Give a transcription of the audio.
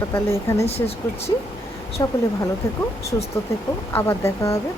তাহলে এখানেই শেষ করছি। সকলে ভালো থেকো, সুস্থ থেকো। আবার দেখা হবে।